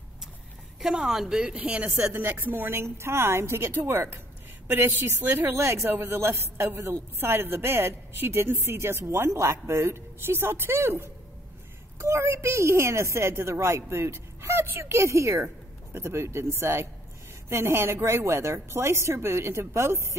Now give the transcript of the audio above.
Come on, boot, Hannah said the next morning. Time to get to work. But as she slid her legs over the side of the bed, she didn't see just one black boot. She saw two. Glory be, Hannah said to the right boot. How'd you get here? But the boot didn't say. Then Hannah Greyweather placed her boot into both